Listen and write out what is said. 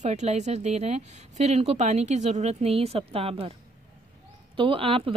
Fertiliser दे रहे हैं, फिर इनको पानी की ज़रूरत नहीं है सप्ताह भर। तो आप।